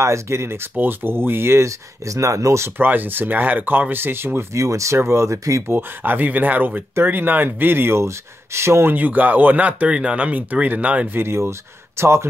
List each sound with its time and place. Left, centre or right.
0.0 s speech: right
1.6 s speech: right
2.8 s speech: right
4.6 s speech: right
4.9 s speech: right
5.7 s speech: right
8.0 s speech: right
8.8 s speech: right
11.1 s speech: right